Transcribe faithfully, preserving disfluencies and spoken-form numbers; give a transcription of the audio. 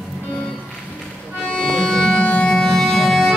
(no speech)